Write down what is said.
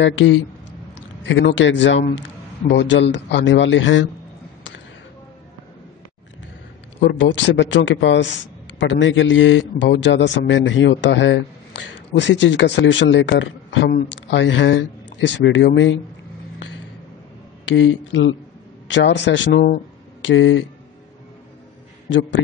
कि इग्नू के एग्ज़ाम बहुत जल्द आने वाले हैं और बहुत से बच्चों के पास पढ़ने के लिए बहुत ज़्यादा समय नहीं होता है। उसी चीज़ का सलूशन लेकर हम आए हैं इस वीडियो में कि 4 सेशनों के जो प्री।